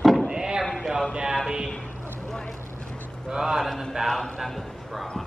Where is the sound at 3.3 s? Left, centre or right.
Centre.